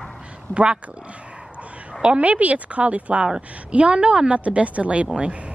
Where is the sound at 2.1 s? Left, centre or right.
Right.